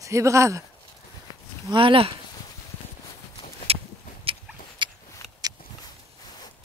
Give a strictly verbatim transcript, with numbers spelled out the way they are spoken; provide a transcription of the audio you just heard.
C'est brave. Voilà.